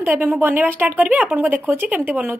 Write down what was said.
ତ ଏବେ ମୁଁ ବନେଇବା ଷ୍ଟାର୍ଟ କରିବି, ଆପଣଙ୍କୁ ଦେଖାଉଛି କେମିତି ବନଉଛି।